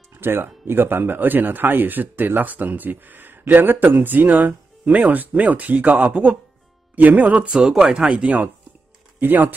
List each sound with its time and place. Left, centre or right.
0.1 s speech: right
7.6 s speech: centre
9.2 s speech: right